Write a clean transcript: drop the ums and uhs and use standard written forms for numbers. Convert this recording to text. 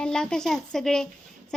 कशा आहात सगळे?